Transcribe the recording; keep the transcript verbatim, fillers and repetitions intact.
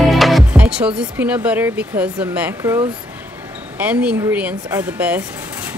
I chose this peanut butter because the macros and the ingredients are the best.